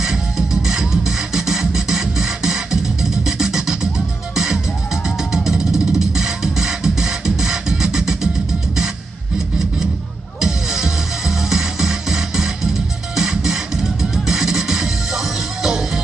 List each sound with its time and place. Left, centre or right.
0.0 s music: centre
5.0 s music: centre
10.4 s music: centre